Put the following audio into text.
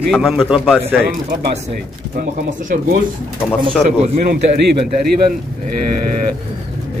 حمام متربع السيد. حمام متربع السيد. هم 15 جوز. 15 جوز. منهم تقريبا.